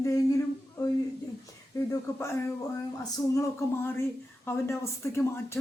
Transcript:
എന്തെങ്കിലും ഇതൊക്കെ അസുഖങ്ങളൊക്കെ മാറി അവൻ്റെ അവസ്ഥയ്ക്ക് മാറ്റം.